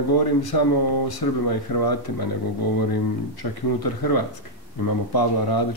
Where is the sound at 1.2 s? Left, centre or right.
Left.